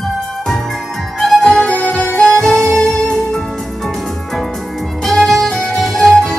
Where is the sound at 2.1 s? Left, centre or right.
Centre.